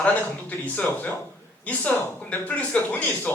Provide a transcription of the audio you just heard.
잘하는 감독들이 있어요, 없어요? 있어요. 그럼 넷플릭스가 돈이 있어.